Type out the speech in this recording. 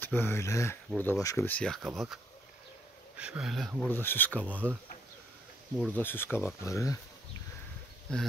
Böyle burada başka bir siyah kabak. Şöyle burada süs kabağı. Burada süs kabakları.